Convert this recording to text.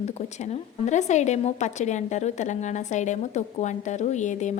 ముందుకు వచ్చాను. ఆంధ్ర సైడ్ ఏమో పచ్చడి అంటారు, తెలంగాణ సైడ్ ఏమో తొక్కు అంటారు. ఏదేమైనా.